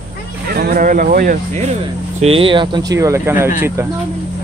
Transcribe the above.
Vamos a ver las joyas. Sí, ya están chivas, le quedan la bichita.